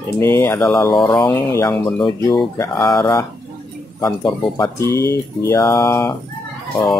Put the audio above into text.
Ini adalah lorong yang menuju ke arah kantor Bupati via.